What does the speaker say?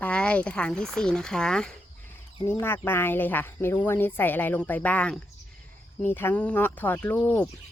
ไปกระถางที่สี่นะคะ อันนี้มากมายเลยค่ะ ไม่รู้ว่านิดใส่อะไรลงไปบ้าง มีทั้งเงาะถอดรูป